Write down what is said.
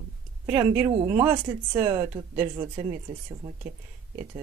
Прям беру маслица, тут даже вот заметно все в муке. Это.